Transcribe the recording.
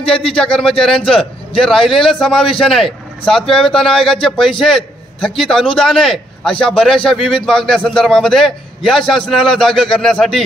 पंचायतीच्या कर्मचाऱ्यांचं जे राहिलेलं समावेशन आहे, सातव्या वेतन आयोगाचे पैसे आहेत, थकीत अनुदान आहे, अशा बऱ्याचशा विविध मागण्या संदर्भामध्ये या शासनाला जागं करण्यासाठी.